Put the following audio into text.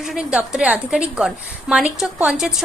প্রশাসনিক দপ্তরের আধিকারিকগণ, মানিকচক পঞ্চায়েত।